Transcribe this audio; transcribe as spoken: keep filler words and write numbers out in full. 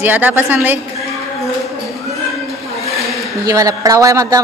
ज़्यादा पसंद है। ये वाला पड़ा हुआ है मग्गा।